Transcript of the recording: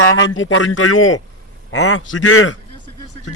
ko pa rin kayo. Ha? Sige. Sige.